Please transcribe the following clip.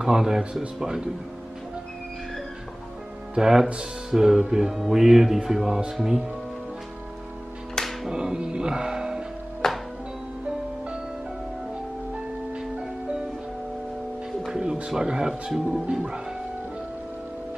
Can't access Baidu. That's a bit weird if you ask me. Okay, looks like I have to.